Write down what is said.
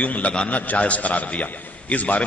लगाना जायज करार दिया। इस बारे।